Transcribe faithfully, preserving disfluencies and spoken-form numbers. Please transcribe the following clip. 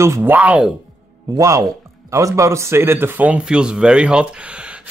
Wow! Wow! I was about to say that the phone feels very hot.